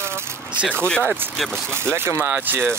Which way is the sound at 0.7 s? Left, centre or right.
Centre.